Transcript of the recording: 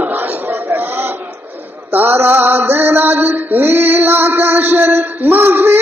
তারাদের আজ নীল আকাশের মাহফিল।